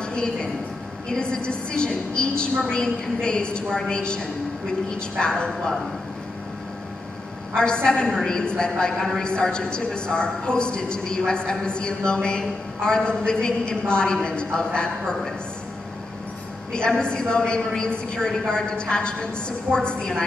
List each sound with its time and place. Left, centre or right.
0.0 s a sound: centre
1.0 s a woman's voice: centre
5.2 s a man's voice: centre
7.5 s a man's voice: centre
16.7 s a man's voice: centre